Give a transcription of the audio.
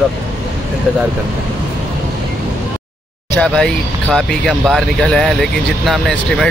अब इंतज़ार करते हैं। अच्छा भाई, खा पी के हम बाहर निकले हैं, लेकिन जितना हमने एस्टिमेट